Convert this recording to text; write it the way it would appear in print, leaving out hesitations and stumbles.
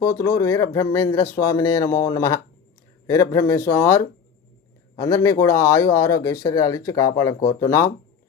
పోతులూరి వీరబ్రహ్మేంద్ర స్వామినే నమో నమః. వీరబ్రహ్మేంద్ర స్వామి వారు అందరినీ కూడా ఆయు ఆరోగ్య ఐశ్వర్యాలు ఇచ్చి కాపాడాలని కోరుతున్నాం.